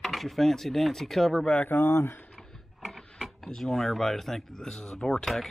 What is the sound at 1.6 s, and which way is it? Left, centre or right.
Speech, left.